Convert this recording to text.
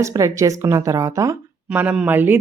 spread చేసుకున్న తర్వాత మనం మళ్ళీ